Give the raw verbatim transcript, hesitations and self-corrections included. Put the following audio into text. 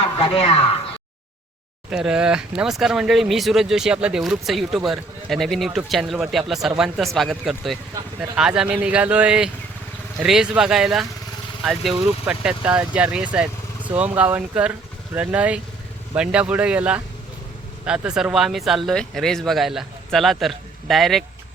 तर अ, नमस्कार मंडळी, मी सूरज जोशी, आपला देवरुखचा यूट्यूबर. या नवीन यूट्यूब चॅनलवरती आपलं सर्वांचं स्वागत करतोय. तर आज आम्ही निघालो आहे रेस बघायला. आज देवरुख पट्ट्यात ज्या रेस आहेत, सोहम गावणकर, प्रणय, बंड्या पुढे गेला. तर आता सर्व आम्ही चाललो आहे रेस बघायला. चला तर डायरेक्ट.